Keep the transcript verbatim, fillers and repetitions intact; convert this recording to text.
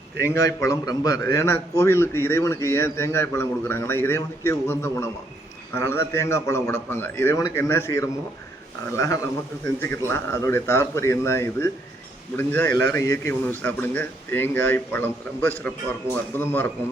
தேங்காய் பழம் ரொம்ப, ஏன்னா கோவிலுக்கு இறைவனுக்கு ஏன் தேங்காய் பழம் கொடுக்குறாங்கன்னா இறைவனுக்கே உகந்த உணவாக. அதனால தான் தேங்காய் பழம் உடைப்பாங்க. இறைவனுக்கு என்ன செய்கிறோமோ அதெல்லாம் நமக்கு செஞ்சுக்கிடலாம். அதோடைய தாற்பயம் தான் இது. முடிஞ்சால் எல்லோரும் இயற்கை உணவு சாப்பிடுங்க. தேங்காய் பழம் ரொம்ப சிறப்பாக இருக்கும், அற்புதமாக இருக்கும்.